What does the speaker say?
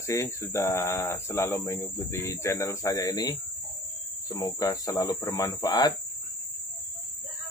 Kasih sudah selalu mengikuti channel saya ini. Semoga selalu bermanfaat.